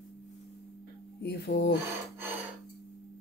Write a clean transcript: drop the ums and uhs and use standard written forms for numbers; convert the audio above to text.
E vou.